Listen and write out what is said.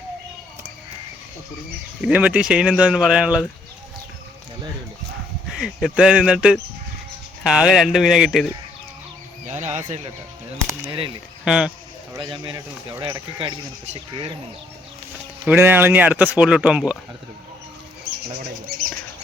ഇതിനെ പറ്റി ഷെയ്ൻ എന്താന്ന് പറയാനുള്ളത്? നല്ല കാര്യമല്ലേ? എത്ര നിന്നിട്ട് ആകെ രണ്ട് മീനാ കിട്ടിയത്. ഞാൻ ആ സൈഡിലോട്ടാ, നേരെ നേരെയല്ലേ? ആ. അവിടെ ഞാൻ മെയിനായിട്ട് നോക്കി, അവിടെ ഇടയ്ക്കൊക്കെ അടിക്കുന്നുണ്ട്, പക്ഷെ കയറുന്നില്ല. ഇവിടെ ഞങ്ങൾ ഇനി അടുത്ത സ്പോട്ടിലോട്ട് പോകാൻ പോവാ. അടുത്തിട്ട് വെള്ളം കൂടെ.